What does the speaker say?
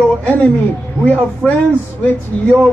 Your enemy. We are friends with your.